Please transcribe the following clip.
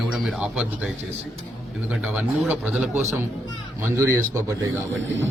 కూడా మీరు ఆపద్దు దయచేసి, ఎందుకంటే అవన్నీ కూడా ప్రజల కోసం మంజూరు చేసుకోబడ్డాయి కాబట్టి.